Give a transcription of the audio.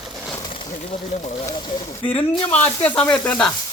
തിരിഞ്ഞു മാറ്റിയ സമയത്ത് കണ്ടാ.